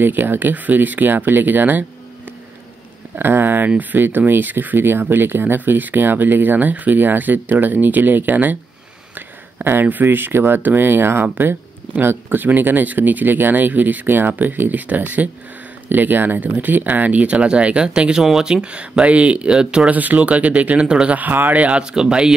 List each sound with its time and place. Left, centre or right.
0.0 s speech: right
3.2 s speech: right; by 19.9 s centre
19.9 s speech: right
21.2 s speech: right
21.9 s speech: centre